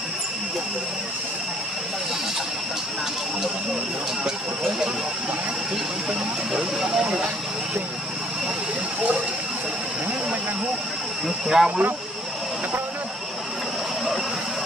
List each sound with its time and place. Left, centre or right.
6.5 s speech: centre
11.4 s speech: centre